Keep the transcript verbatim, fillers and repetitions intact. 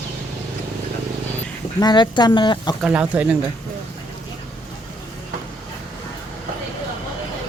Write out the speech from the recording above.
มาแล้วจ้ามาแล้วเอาเกาเหลาถ้วยหนึ่งเลย